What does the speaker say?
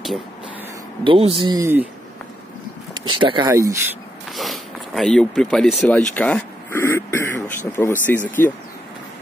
Aqui, ó. 12 estaca raiz. Aí eu preparei esse lado de cá, mostrando pra vocês aqui, ó.